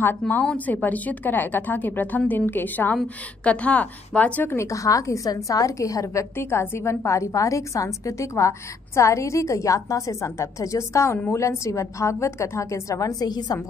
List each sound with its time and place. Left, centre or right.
0.5 s a woman's voice: left
4.5 s a woman's voice: left
6.3 s a woman's voice: left